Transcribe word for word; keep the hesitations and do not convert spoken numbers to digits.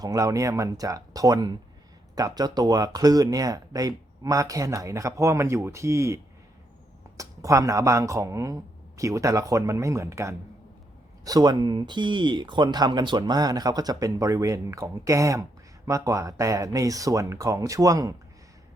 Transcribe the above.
ของเราเนี่ยมันจะทน กับเจ้าตัวคลื่นเนี่ยได้มากแค่ไหนนะครับ เพราะว่ามันอยู่ที่ ความหนาบางของผิวแต่ละคนมันไม่เหมือนกัน ส่วนที่คนทำกันส่วนมากนะครับ ก็จะเป็นบริเวณของแก้มมากกว่า แต่ในส่วนของช่วง